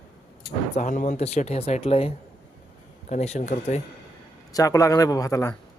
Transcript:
आमचा हनुमंत शेठ ह्या साईडला आहे, कनेक्शन करतोय. चाकू लागणार आहे बाबा हाताला.